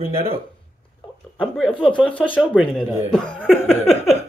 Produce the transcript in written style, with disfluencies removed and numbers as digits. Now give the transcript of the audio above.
Bring that up. I'm for sure bringing it up. Yeah.